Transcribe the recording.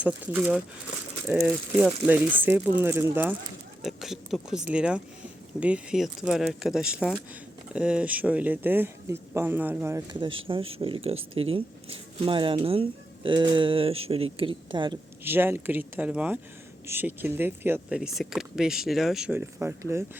Satılıyor. Fiyatları ise bunların da 49 lira bir fiyatı var arkadaşlar. Şöyle de lip balmlar var arkadaşlar. Şöyle göstereyim. Mara'nın şöyle glitter, jel glitter var. Şu şekilde fiyatları ise 45 lira. Şöyle farklı.